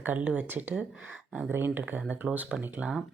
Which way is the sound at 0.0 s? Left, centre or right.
Right.